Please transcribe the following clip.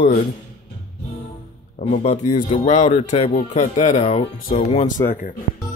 Wood. I'm about to use the router table, cut that out. So 1 second.